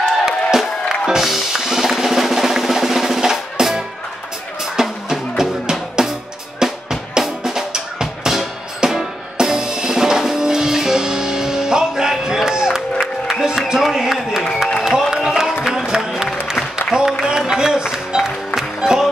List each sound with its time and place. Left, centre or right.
0.2 s music: centre
6.6 s drum: centre
13.0 s music: centre